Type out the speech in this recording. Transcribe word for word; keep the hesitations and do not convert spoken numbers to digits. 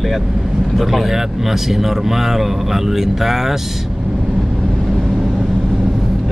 Lihat Terlihat masih normal lalu lintas.